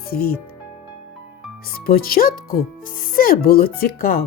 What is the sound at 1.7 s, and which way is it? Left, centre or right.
Speech, left.